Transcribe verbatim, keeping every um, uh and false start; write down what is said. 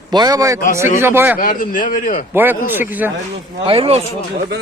Boya boya kırk sekize boya. Verdim, neye veriyor? Boya kırk sekize. Hayırlı olsun.